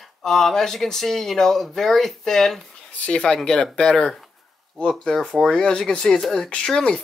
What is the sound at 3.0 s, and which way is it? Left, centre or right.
Speech, centre.